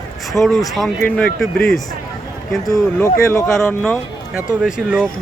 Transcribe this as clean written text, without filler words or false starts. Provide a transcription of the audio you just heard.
সরু সংকীর্ণ একটু ব্রিজ, কিন্তু লোকে লোকারণ্য, এত বেশি লোক।